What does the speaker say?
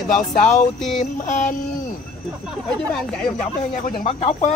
Vào sau tim anh. Thấy chứ mấy anh chạy vòng vòng đi nha, coi chừng bắt cóc á.